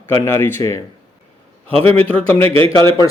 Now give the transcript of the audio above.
કરનારી છે. હવે મિત્રો, તમને ગઈકાલે પણ